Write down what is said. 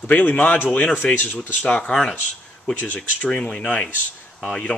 The Baileigh module interfaces with the stock harness, which is extremely nice. You don't